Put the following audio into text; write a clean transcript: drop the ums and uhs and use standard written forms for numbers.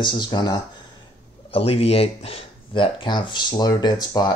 This is going to alleviate that kind of slow dead spot.